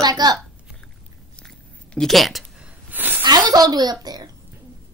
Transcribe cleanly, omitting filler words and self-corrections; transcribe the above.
Back up. You can't. I was all the way up there.